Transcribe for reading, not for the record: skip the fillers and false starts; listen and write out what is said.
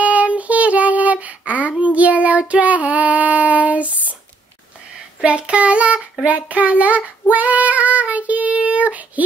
Here I am, I'm yellow dress. Red color, red color, where are you?